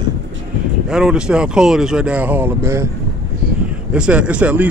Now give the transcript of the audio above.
I don't understand how cold it is right now in Harlem, man. It's at least.